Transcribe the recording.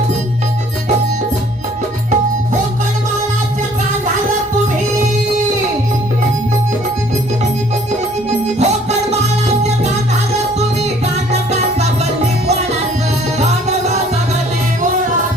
कोकण बाळाचे गाणार तुम्ही, कोकण बाळाचे गाणार तुम्ही, गाणं गाता गल्ली बोळाचं, गाणं गाता गल्ली बोळाचं.